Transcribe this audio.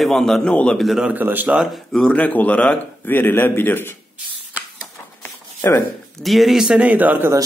Hayvanlar ne olabilir arkadaşlar? Örnek olarak verilebilir. Evet, diğeri ise neydi arkadaşlar?